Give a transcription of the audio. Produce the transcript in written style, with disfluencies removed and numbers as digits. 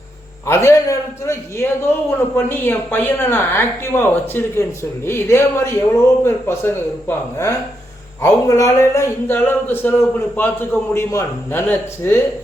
அதே நேரத்தில் ஏதோ ஒன்று பண்ணி என் பையனை நான் ஆக்டிவாக வச்சுருக்கேன்னு சொல்லி இதே மாதிரி எவ்வளவோ பேர் பசங்க இருப்பாங்க. அவங்களால இந்த அளவுக்கு செலவு பண்ணி பார்த்துக்க முடியுமான்னு நினச்சி.